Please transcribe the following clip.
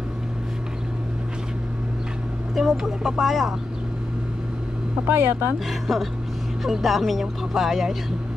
Ito mo pala papaya. Papaya tan? Ang dami niyang papaya yan.